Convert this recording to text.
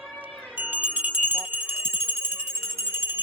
Stop.